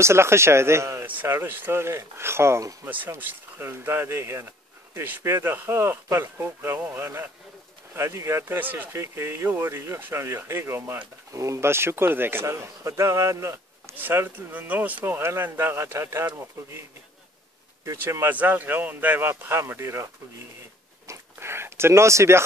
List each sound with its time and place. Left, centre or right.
0.0 s speech: right
1.0 s speech: right
2.8 s speech: right
17.8 s speech: right
21.1 s speech: right